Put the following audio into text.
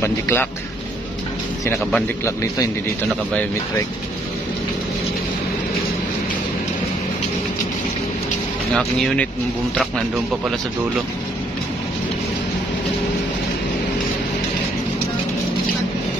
Bandi clock. Kasi naka-bandi clock dito, hindi dito naka-biometric. Ang aking unit, ng boom truck, nandun pa pala sa dulo.